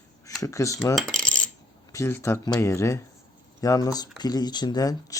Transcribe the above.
Şu kısmı pil takma yeri. Yalnız pili içinden.